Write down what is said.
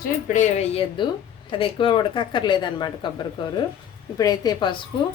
ఇప్పుడే వేయద్దు, అది ఎక్కువ ఉడకక్కర్లేదన్నమాట కొబ్బరికూరు. ఇప్పుడైతే పసుపు.